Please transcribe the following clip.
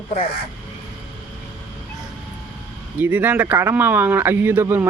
சூப்பராக இருக்கும். இதுதான் இந்த கடமா வாங்கின. ஐயோ, இதோ பாரு.